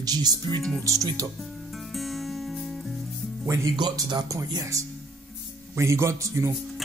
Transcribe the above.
G, spirit mode, straight up. When he got to that point, yes. When he got, you know,